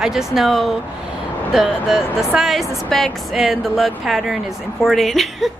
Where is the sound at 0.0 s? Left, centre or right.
Centre.